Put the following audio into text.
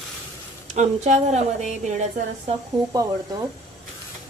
आमच्या घरामध्ये बिरड्याचा रस्सा खूप आवडतो.